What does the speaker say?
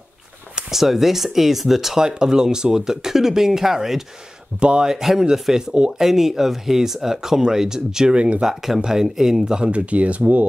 So this is the type of longsword that could have been carried by Henry V or any of his comrades during that campaign in the Hundred Years' War.